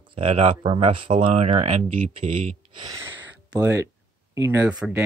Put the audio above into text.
That up, or Mephalone or MDP. But, you know, for